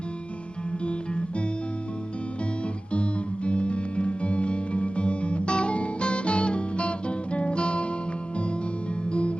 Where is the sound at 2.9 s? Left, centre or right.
Left.